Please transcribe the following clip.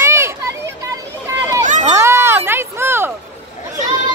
Oh, nice move.